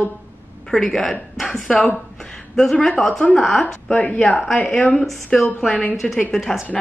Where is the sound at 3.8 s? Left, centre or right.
Left.